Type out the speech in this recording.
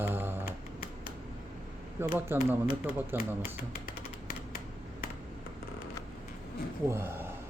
뼈밖에 안 남았네. 뼈밖에 안 남았어. 와.